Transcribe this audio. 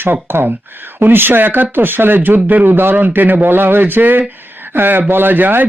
সক্ষম। 1971 সালের যুদ্ধের উদাহরণ টেনে বলা যায়।